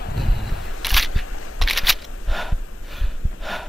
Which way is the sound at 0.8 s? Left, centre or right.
Centre.